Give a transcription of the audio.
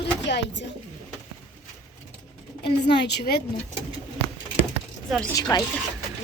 Будуть яйця. Я не знаю, чи видно. Зараз чекайте.